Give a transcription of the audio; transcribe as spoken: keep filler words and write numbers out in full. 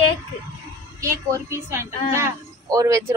கேக்கு cake ஒரு piece வாங்கிட்டா? ஒரு வெஜ்.